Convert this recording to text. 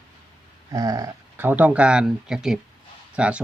เขาต้องการจะเก็บสะสม